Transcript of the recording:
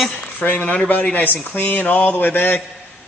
Frame and underbody nice and clean all the way back.